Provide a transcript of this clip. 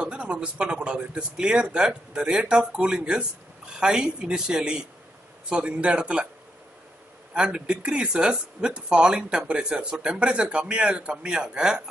வந்து நம்ம மிஸ் பண்ணக்கூடாது. It is clear that the rate of cooling is high initially. So அது இந்த இடத்துல, and decreases with falling temperature. So temperature கம்மியாக கம்மியாக.